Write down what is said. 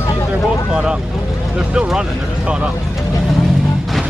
They're both caught up. They're still running, they're just caught up.